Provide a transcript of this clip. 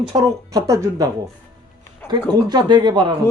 차로 갖다 준다고. 그 공짜 되게 바라는.